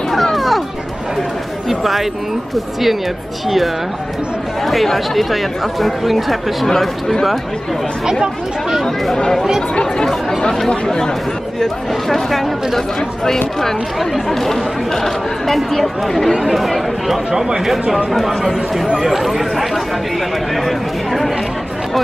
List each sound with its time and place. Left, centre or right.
0.1 s music: centre
1.7 s speech: centre
8.1 s speech: centre
11.6 s speech: centre
17.3 s speech: centre
17.9 s speech: centre
20.6 s speech: centre